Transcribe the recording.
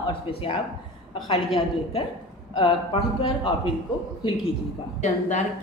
और इसमें से आप खाली जगह देखकर पढ़कर और फिर इनको फिल कीजिएगा। जानदार।